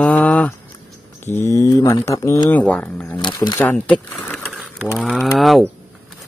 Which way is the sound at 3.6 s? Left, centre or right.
Centre.